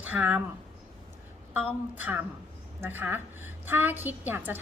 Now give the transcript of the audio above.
ทำต้องทำนะคะ ถ้าคิดอยากจะ